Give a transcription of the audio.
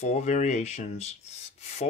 Four variations, four.